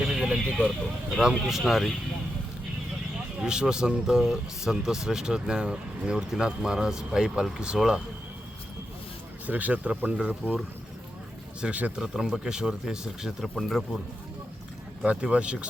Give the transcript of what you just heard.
मी विनंती करतो. रामकृष्ण हरी. विश्वसंत संतश्रेष्ठ निवृत्तीनाथ महाराज पायी पालखी सोहळा श्री क्षेत्र पंढरपूर, श्री क्षेत्र त्र्यंबकेश्वर ते श्री क्षेत्र पंढरपूर प्रतिवार्षिक.